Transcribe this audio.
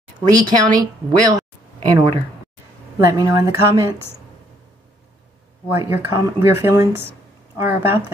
Lee County will in order. Let me know in the comments what your feelings are about this.